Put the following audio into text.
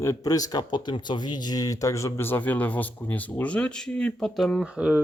Pryska po tym, co widzi, tak żeby za wiele wosku nie zużyć i potem